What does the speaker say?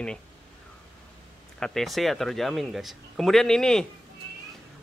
Ini KTC ya terjamin guys. Kemudian ini.